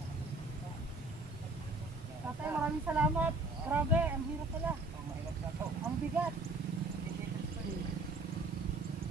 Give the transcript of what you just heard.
Tatay, maraming salamat. Grabe, ang hirap pala. Mahirap na to. Ang bigat.